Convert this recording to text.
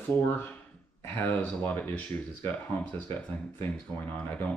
Floor has a lot of issues. It's got humps, it's got things going on. I don't